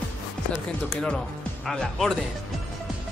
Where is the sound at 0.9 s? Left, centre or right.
Centre.